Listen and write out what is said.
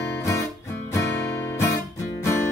(no speech)